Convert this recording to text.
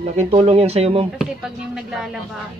Laking tulong yan sa'yo, ma'am. Kasi pag yung naglalaba ako,